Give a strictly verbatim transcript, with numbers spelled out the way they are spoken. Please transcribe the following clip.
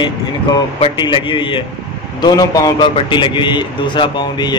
इनको पट्टी लगी हुई है, दोनों पाँव पर पट्टी लगी हुई है, दूसरा पाँव भी।